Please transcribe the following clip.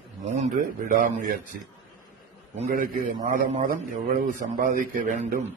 3. விடாமுயற்சி. உங்களுக்கு மாதம் மாதம் எவ்வளவு சம்பாதிக்க வேண்டும்.